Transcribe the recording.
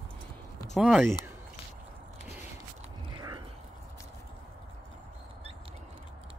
Why?